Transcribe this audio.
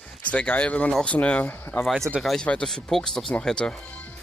Es wäre geil, wenn man auch so eine erweiterte Reichweite für Pokestops noch hätte.